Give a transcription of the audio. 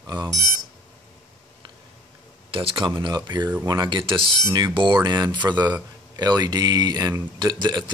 That's coming up here when I get this new board in for the LED and the